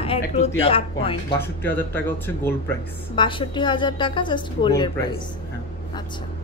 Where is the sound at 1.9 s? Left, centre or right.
Centre.